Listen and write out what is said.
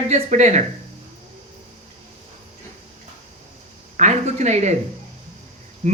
చేసి పెట్టేనాడు. ఆయనకు వచ్చిన ఐడియా ఇది.